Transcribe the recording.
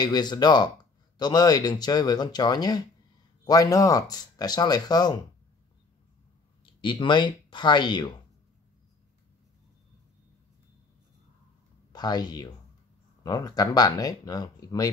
With the dog. Tom ơi, đừng chơi với con chó nhé. Why not? Tại sao lại không? It may bite you. Bite you. Nó cắn bạn đấy. No. It may.